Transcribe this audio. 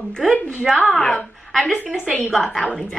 Good job. Yeah. I'm just gonna say you got that one exactly.